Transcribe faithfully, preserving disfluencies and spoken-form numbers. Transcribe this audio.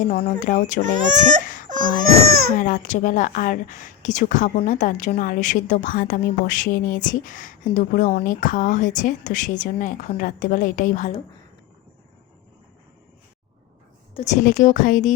ননদরাও চলে গেছে। আর রাত্রেবেলা আর কিছু খাবো না, তার জন্য আলু সিদ্ধ ভাত আমি বসিয়ে নিয়েছি। দুপুরে অনেক খাওয়া হয়েছে, তো সেই জন্য এখন রাত্রেবেলা এটাই ভালো। তো ছেলেকেও খাইয়ে দিই।